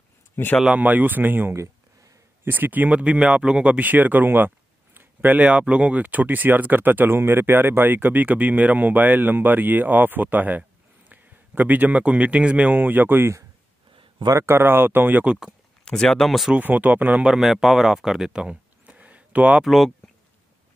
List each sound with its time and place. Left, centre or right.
0.4 s speech: left
0.7 s speech: right
4.9 s a sound: right
5.4 s speech: right
12.7 s speech: right
14.5 s speech: right
15.8 s speech: centre
16.5 s speech: right
17.3 s speech: centre
18.3 s speech: centre
18.9 s a sound: right
19.6 s speech: centre